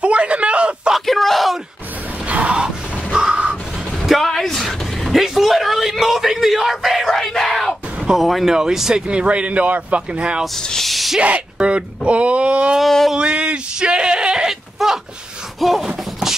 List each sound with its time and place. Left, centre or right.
0.0 s a sound: right
0.9 s yell: centre
2.2 s music: right
2.6 s a sound: centre
4.0 s vehicle: centre
7.1 s crowd: centre
8.1 s speech: centre
8.5 s speech: centre
10.4 s snake: centre
11.1 s speech: right
13.1 s a sound: centre